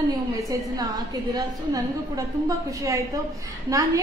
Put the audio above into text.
ನೀವು ಮೆಸೇಜ್ನ ಹಾಕಿದ್ದೀರಾ. ಸೊ ನನಗೂ ಕೂಡ ತುಂಬಾ ಖುಷಿ ಆಯಿತು. ನಾನು.